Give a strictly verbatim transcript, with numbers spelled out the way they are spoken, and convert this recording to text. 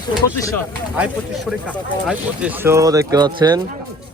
পঁচিশশো। আয় পঁচিশশো টাকা, আয়। পঁচিশশো দেখতে পাচ্ছেন।